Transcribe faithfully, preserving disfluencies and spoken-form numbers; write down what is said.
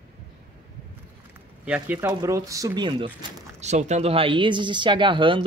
E aqui tá o broto subindo, soltando raízes e se agarrando.